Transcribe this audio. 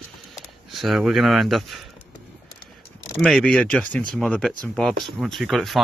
So we're going to end up maybe adjusting some other bits and bobs once we've got it